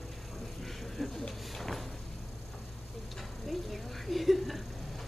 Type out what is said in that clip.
For the future. So. Thank you. Thank you.